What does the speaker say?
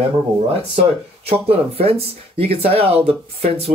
Memorable, right? So chocolate and fence, you could say, oh, the fence